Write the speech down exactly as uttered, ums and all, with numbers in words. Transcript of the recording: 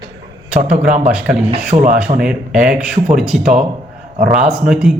চট্টগ্রাম বাঁশখালী ষোলো আসনের এক সুপরিচিত রাজনৈতিক।